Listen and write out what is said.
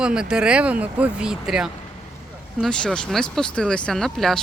Деревами повітря. Ну що ж, ми спустилися на пляж.